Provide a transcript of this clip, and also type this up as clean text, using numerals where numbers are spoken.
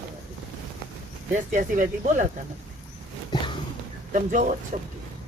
ભેંસિયા સિવાય બોલાવતા નથી. તમે જોવો જ છો.